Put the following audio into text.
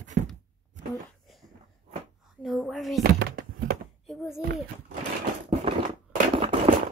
No, where is it? It was here.